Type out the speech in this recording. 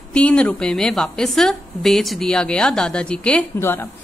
3 रुपए में वापस बेच दिया गया दादाजी के द्वारा।